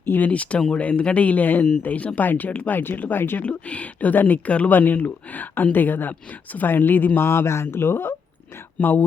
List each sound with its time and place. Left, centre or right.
0.0 s speech: left
0.3 s speech: left
3.4 s speech: left
7.3 s speech: left